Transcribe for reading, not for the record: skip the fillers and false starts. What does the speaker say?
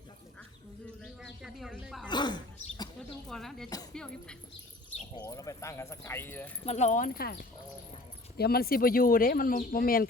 เดี๋ยวดูก่อนนะ เดี๋ยวจะเปรี้ยวอีก โอ้โห เราไปตั้งกันสักไกลเลย มันร้อนค่ะ เดี๋ยวมันสิบอยู่เด้ มันโมเมน